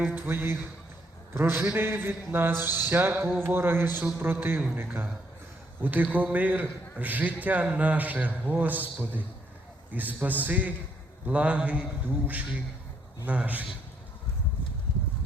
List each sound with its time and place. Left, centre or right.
0.0 s a man's voice: right
13.2 s a man's voice: right